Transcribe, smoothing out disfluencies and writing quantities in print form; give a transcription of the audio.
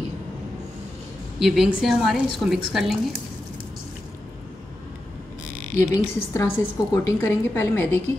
ये विंग्स हैं हमारे, इसको मिक्स कर लेंगे। ये विंग्स इस तरह से इसको कोटिंग करेंगे पहले मैदे की।